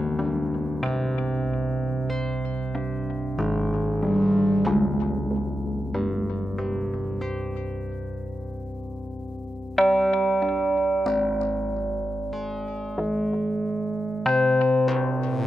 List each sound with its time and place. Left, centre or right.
0.1 s music: centre
3.3 s music: centre
5.9 s music: centre
6.2 s music: centre
6.5 s music: centre
7.2 s music: centre
9.8 s music: centre
11.5 s music: centre
12.3 s music: centre
13.9 s music: centre
14.3 s keyboard: centre
14.8 s music: centre
15.0 s music: centre